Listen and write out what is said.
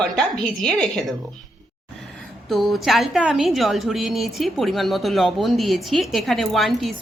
ঘন্টা ভিজিয়ে রেখে দেবো। তো চালটা আমি জল ঝরিয়ে নিয়েছি, পরিমাণ মতো লবণ দিয়েছি। এখানে 1 টি।